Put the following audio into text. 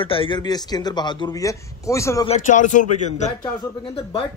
Tiger भी है इसके अंदर, बहादुर भी है, कोई सा फ्लैट 400 रुपए के अंदर। फ्लैट 400 रुपए के अंदर। बट